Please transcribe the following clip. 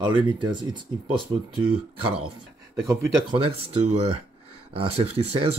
Limiters, it's impossible to cut off. The computer connects to a safety sense.